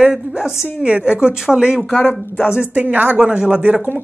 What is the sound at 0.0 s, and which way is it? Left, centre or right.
Speech, centre.